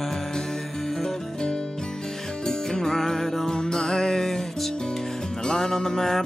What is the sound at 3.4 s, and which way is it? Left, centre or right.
Music, left.